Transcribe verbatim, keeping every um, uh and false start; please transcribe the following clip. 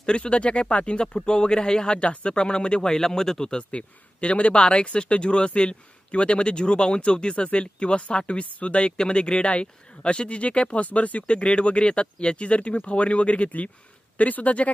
तरी सुद्धा ज्या काही पातींचा फुटवा वगैरे आहे हा जास्त प्रमाणामध्ये व्हायला मदत होत असते. त्याच्यामध्ये बारा एकसष्ट झिरो असेल किंवा त्यामध्ये झिरो बावन्न चौतीस असेल किंवा साठ वीस सुद्धा एक त्यामध्ये ग्रेड आहे. असे ती जे काही फॉस्फरसयुक्त ग्रेड वगैरे येतात याची जर तुम्ही फवारणी वगैरे घेतली तरी सुद्धा जे काही.